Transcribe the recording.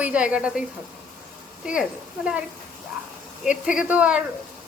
ওই জায়গাটাতেই থাকো, ঠিক আছে? মানে আর এর থেকে তো আর।